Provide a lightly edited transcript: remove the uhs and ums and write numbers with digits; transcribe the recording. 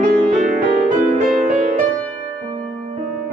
(no speech)